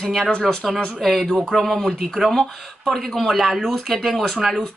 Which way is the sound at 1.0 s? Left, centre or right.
Centre.